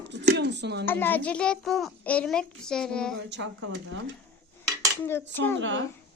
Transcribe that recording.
Tutuyor musun anneciğim? Anne acele et, mum erimek üzere. Bunu böyle çalkaladım. Şimdi dökeceğim Sonra mi?